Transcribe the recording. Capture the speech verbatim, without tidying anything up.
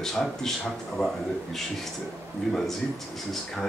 Der Schreibtisch hat aber eine Geschichte. Wie man sieht, es ist kein